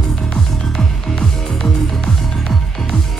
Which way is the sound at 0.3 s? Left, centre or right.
Centre.